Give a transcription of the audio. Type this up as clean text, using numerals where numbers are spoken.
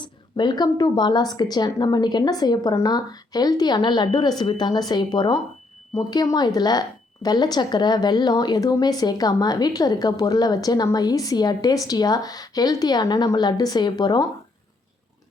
Welcome to Bala's kitchen. நம்ம இன்றைக்கி என்ன செய்ய போகிறோன்னா ஹெல்த்தியான லட்டு ரெசிபி தாங்க செய்ய போகிறோம். முக்கியமாக இதில் வெள்ளை சக்கரை, வெல்லம் எதுவுமே சேர்க்காம வீட்டில் இருக்க பொருளை வச்சு நம்ம ஈஸியாக டேஸ்டியாக ஹெல்த்தியான நம்ம லட்டு செய்ய போகிறோம்.